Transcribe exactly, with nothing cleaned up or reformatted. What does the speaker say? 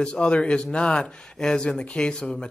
This other is not, as in the case of a